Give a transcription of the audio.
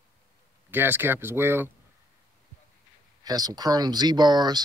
Gas cap as well. Has some chrome Z-bars.